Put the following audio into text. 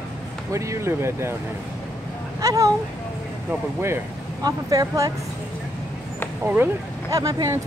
Where do you live at down here? At home. No, but where? Off of Fairplex. Oh, really? At my parents'